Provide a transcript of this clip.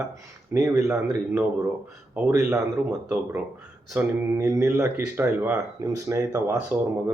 ನೀವಿಲ್ಲ ಅಂದರೆ ಇನ್ನೊಬ್ಬರು, ಅವರಿಲ್ಲ ಅಂದರೂ ಮತ್ತೊಬ್ಬರು. ಸೊ ನಿಮ್ಗೆ ನಿಲ್ಲಕ್ಕೆ ಇಷ್ಟ ಇಲ್ವಾ, ನಿಮ್ಮ ಸ್ನೇಹಿತ ವಾಸು ಅವ್ರ ಮಗನ.